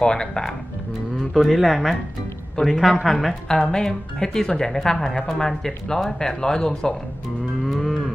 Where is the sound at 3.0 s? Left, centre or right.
Centre.